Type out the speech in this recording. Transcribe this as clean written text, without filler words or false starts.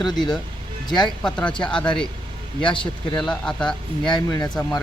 दिलं, ज्या पत्राच्या आधारे या शेतकऱ्याला आता न्याय मिळण्याचा मार्ग.